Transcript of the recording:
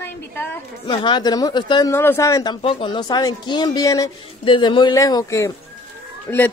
Invitada especial. Ajá, tenemos, ustedes no lo saben tampoco, no saben quién viene desde muy lejos, que le